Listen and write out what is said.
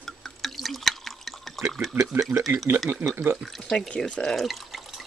Thank you, sir.